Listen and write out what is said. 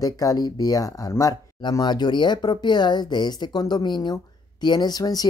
De Cali vía al mar. La mayoría de propiedades de este condominio tiene su encierro.